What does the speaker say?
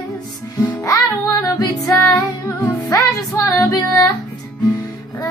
I don't wanna be tough, I just wanna be loved.